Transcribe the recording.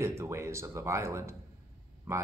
The ways of the violent. My